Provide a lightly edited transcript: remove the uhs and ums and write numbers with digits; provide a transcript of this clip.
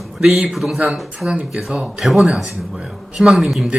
거예요. 근데 이 부동산 사장님께서 대번에 하시는 거예요. 희망님 임대.